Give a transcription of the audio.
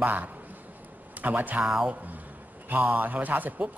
บาตร ทำวัดเช้า พอทำวัดเช้าเสร็จปุ๊บ